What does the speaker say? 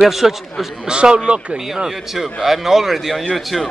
We have so lucky, you know. YouTube. I'm already on YouTube.